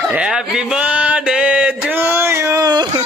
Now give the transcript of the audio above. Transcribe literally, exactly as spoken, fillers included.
Happy birthday to you.